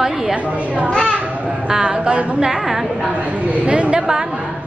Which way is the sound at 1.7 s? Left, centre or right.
Right.